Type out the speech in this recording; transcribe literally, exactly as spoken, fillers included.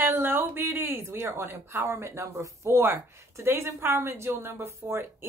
Hello, beauties. We are on empowerment number four. Today's empowerment jewel number four.